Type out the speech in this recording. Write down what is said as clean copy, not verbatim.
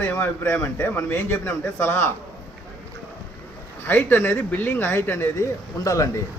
ఏమో అభిప్రాయం అంటే మనం ఏం చెప్పినామంటే సలహా, హైట్ అనేది బిల్డింగ్ హైట్ అనేది ఉండాలండి.